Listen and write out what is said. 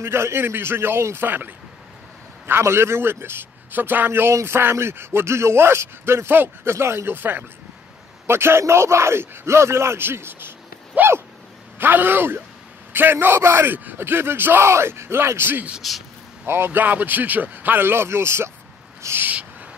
You got enemies in your own family. I'm a living witness. Sometimes your own family will do you worse than folk that's not in your family. But can't nobody love you like Jesus. Woo! Hallelujah. Can't nobody give you joy like Jesus. Oh, God will teach you how to love yourself.